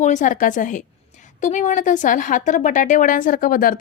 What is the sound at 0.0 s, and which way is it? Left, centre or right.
A woman's voice, left.